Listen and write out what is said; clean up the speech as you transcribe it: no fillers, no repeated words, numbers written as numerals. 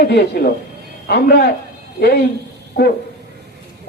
দিয়েছিল। আমরা এই।